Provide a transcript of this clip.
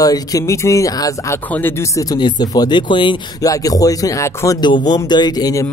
دارید که می‌تونید از account دوستتون استفاده کنین، یا اگه خودتون account دوم دارید، عین.